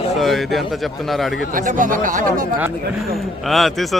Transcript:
So ఇది ఎంత చెప్తున్నారు అడిగి తెలుసుకుందాం. తీసు.